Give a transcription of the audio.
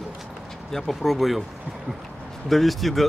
Я попробую довести до